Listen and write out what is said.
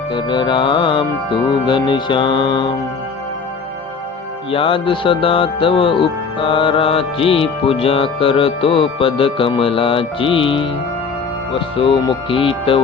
कर राम तू घनश्याम. याद सदा तव उपकाराची, पूजा करतो पदकमलाची. वसो मुखी तव.